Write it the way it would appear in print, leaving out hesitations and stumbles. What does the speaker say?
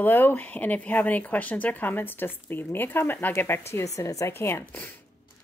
Below, and if you have any questions or comments, just leave me a comment and I'll get back to you as soon as I can.